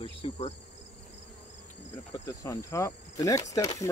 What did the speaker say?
Super. I'm going to put this on top. The next step to